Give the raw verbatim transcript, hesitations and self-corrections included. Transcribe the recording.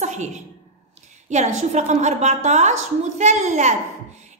صحيح. يلا نشوف رقم أربعة عشر، مثلث.